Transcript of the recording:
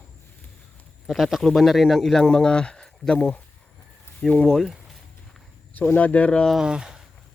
Natatakluban na rin ng ilang mga damo yung wall. So another